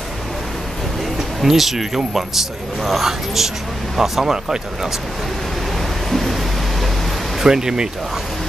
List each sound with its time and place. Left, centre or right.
1.4 s speech: centre
6.0 s music: centre
7.4 s speech: right